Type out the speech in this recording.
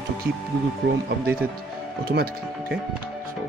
to keep Google Chrome updated automatically. Okay, so.